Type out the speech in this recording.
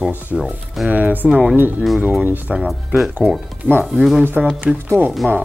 そうしよう。素直に誘導に従ってこうと。誘導に従っていくと、